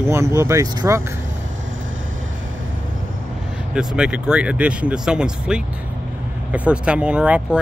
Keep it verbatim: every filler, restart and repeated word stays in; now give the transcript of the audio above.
One wheelbase truck. This will make a great addition to someone's fleet. A first time owner operator.